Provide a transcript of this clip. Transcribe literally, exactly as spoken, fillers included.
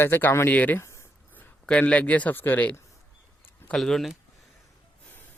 అయితే కామెంట్ చేయరు. Okay, like చేసి సబ్స్క్రైబ్ చేయరు. కళ్ళు చూడండి.